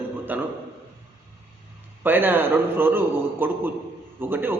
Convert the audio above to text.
తను. పైన 2 ఫ్లోర్లు, కొడుకు ఒకటి.